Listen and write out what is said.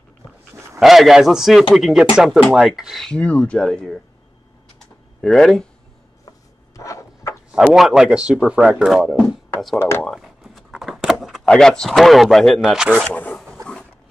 All right, guys, let's see if we can get something like huge out of here. You ready? I want like a Superfractor auto. That's what I want. I got spoiled by hitting that first one.